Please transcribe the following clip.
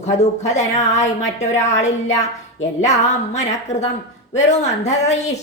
സുഖദുഃഖതനായി മറ്റൊരാളില്ല, എല്ലാം മനഃകൃതം, വെറും അന്ധത.